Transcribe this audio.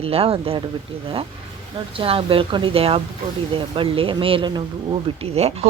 ಇಲ್ಲ, ಒಂದೆರಡು ಬಿಟ್ಟಿದೆ ನೋಡಿ, ಚೆನ್ನಾಗಿ ಬೆಳ್ಕೊಂಡಿದೆ, ಹಬ್ಕೊಂಡಿದೆ ಬಳ್ಳಿ, ಮೇಲೂ ಹೂ ಬಿಟ್ಟಿದೆ.